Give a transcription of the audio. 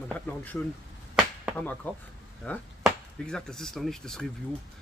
Man hat noch einen schönen Hammerkopf. Ja? Wie gesagt, das ist noch nicht das Review.